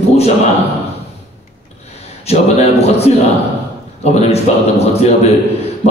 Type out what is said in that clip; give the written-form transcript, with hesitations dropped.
סיפרו שמה שרבני אבוחצירא, רבני משפחת אבוחצירא.